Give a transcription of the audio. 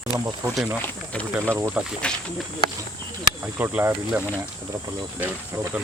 Number 14, ದಯವಿಟ್ಟು ಎಲ್ಲರೂ vote ಹಾಕಿ. High court lawyer ಇಲ್ಲೇ ಮನೆ, ಭದ್ರಪ್ಪ ಲೋಕಲ್.